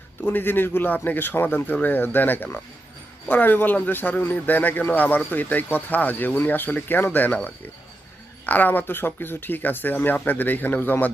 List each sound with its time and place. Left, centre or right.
0.2 s a man's voice: left